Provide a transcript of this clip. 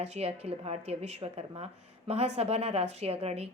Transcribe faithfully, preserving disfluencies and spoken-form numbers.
આજે અખિલ ભારતીય વિશ્વકર્મા મહાસભાના રાષ્ટ્રીય અગ્રણી.